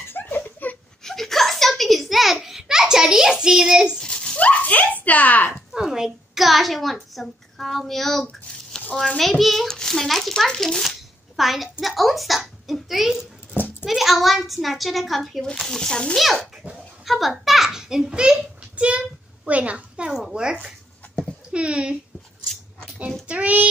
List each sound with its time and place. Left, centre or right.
0.1 s a sound: left
1.0 s a sound: centre
4.0 s a sound: centre
4.4 s speech: left
5.7 s a woman's voice: centre
9.2 s a child's voice: centre
13.5 s a sound: left
13.8 s a child's voice: centre
15.6 s speech: centre
16.6 s dog: right
17.0 s a child's voice: centre; by 20.1 s right
20.1 s speech: centre
23.2 s child singing: right